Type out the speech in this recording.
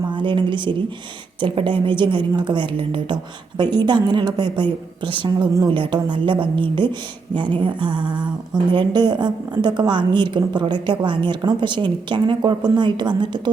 മാലയാണെങ്കിലും ശരി, ചിലപ്പോൾ ഡാമേജും കാര്യങ്ങളൊക്കെ വരലുണ്ട് കേട്ടോ. അപ്പോൾ ഇതങ്ങനെയുള്ള പ്രശ്നങ്ങളൊന്നുമില്ല കേട്ടോ. നല്ല ഭംഗിയുണ്ട്. ഞാൻ ഒന്ന് രണ്ട് ഇതൊക്കെ വാങ്ങിയിരിക്കണം, പ്രോഡക്റ്റൊക്കെ വാങ്ങിയിരിക്കണം. പക്ഷേ എനിക്കങ്ങനെ കുഴപ്പമൊന്നും ആയിട്ട് വന്നിട്ട്.